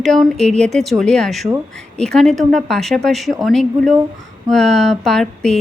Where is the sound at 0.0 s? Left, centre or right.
Centre.